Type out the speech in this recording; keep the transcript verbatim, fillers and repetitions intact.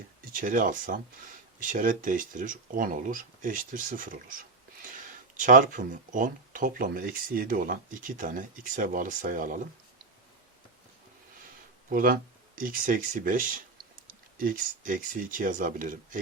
İçeri alsam işaret değiştirir, on olur, eşittir sıfır olur. Çarpımı on, toplamı eksi yedi olan iki tane x'e bağlı sayı alalım. Buradan x eksi beş, x eksi iki yazabilirim.